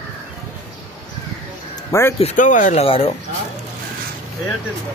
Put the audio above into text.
भाई, किसका वायर लगा रहे हो? एयरटेल का।